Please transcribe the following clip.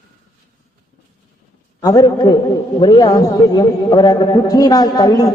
அவருக்கு ஒரே ஆச்சரியம். அவர் அந்த குச்சியினால் தள்ளி.